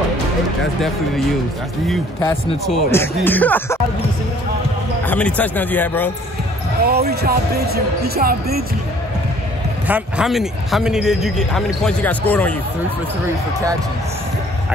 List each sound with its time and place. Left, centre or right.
2.6 s speech: centre
5.0 s speech: centre
6.9 s speech: right
9.8 s speech: centre